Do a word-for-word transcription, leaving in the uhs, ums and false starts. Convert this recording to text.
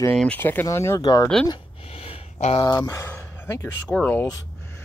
James, checking on your garden. Um, I think your squirrels.